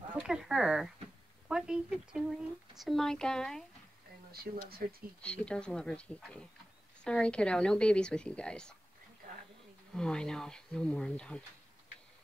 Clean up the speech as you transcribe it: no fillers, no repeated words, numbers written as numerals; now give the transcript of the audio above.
Look at her. What are you doing to my guy? I know she loves her tiki. She does love her tiki. Sorry, kiddo. No babies with you guys. Thank God. Oh, I know. No more. I'm done.